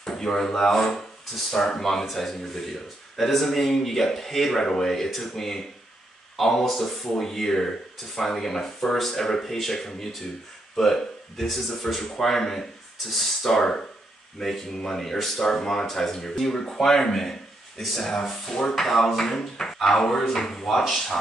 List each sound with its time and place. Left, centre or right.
0.0 s speech: centre